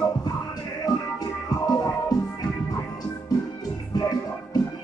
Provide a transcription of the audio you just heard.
How the hell they get home?